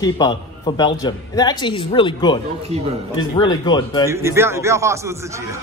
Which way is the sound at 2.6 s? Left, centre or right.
Centre.